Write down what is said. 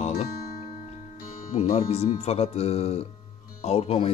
Bunlar bizim fakat Avrupa.